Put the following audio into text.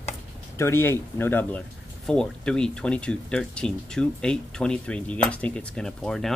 38, no doubler. 4, 3, 22, 13, 2, 8, 23. Do you guys think it's going to pour down?